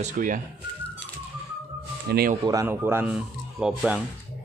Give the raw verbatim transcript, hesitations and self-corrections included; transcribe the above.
Bosku ya. Ini ukuran-ukuran lubang.